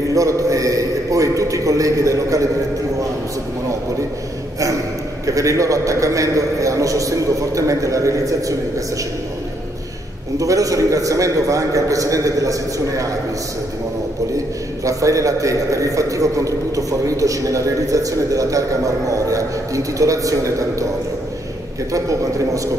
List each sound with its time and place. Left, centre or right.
0.1 s a man's voice: right
5.2 s a man's voice: right
10.4 s a man's voice: right
14.9 s a man's voice: right